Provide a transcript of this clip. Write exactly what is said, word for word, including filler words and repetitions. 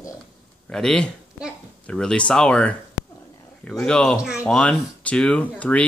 Ready? Yep. They're really sour. Here we go. One, two, three.